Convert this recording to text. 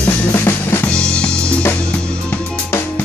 (no speech)